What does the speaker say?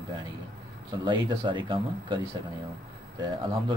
پینی ہے۔ تساں لائی تے سارے کم کری سکنے ہو۔ تے الحمدللہ۔